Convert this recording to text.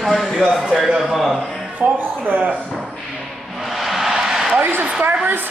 You got to tear it up, huh? Fuck that. All you subscribers,